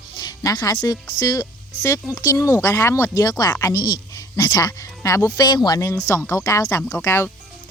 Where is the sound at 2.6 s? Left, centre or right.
Left.